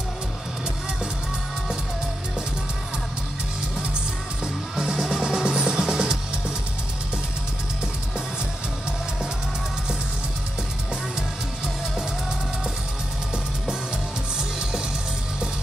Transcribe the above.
(no speech)